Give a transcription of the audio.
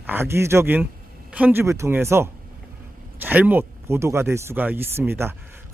악의적인 편집을 통해서 잘못 보도가 될 수가 있습니다.